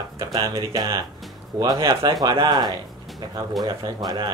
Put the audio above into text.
กัปตันอเมริกา หัวขยับซ้ายขวาได้นะครับ หัวขยับซ้ายขวาได้